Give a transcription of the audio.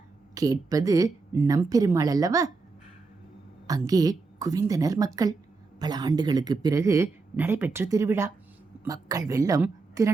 கேட்பது நம்பெருமாள் அல்லவா? அங்கே குவிந்தனர் மக்கள். பல ஆண்டுகளுக்கு பிறகு நடைபெற்ற திருவிழா. மக்கள் வெள்ளம்.